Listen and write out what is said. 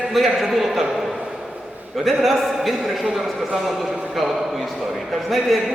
Ну як же було, так було. І один раз він прийшов і розказав нам дуже цікаву таку історію. Каже, знаєте, як був